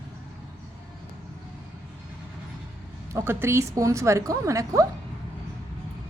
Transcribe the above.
ఒక 3 స్పూన్స్ వరకు మనకు.